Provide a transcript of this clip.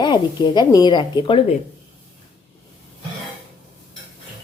ಅದಕ್ಕೆ ಈಗ ನೀರು ಹಾಕಿಕೊಳ್ಬೇಕು.